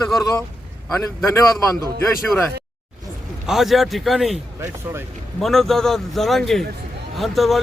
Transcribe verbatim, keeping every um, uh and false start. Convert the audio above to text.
करतो आणि धन्यवाद मानतो. जय शिवराय. आज या ठिकाणी मनोजदादा जरांगे आंतरवाली.